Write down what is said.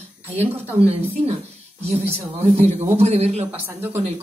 Ahí han cortado una encina. Y yo pensaba, pero ¿cómo puede verlo pasando con el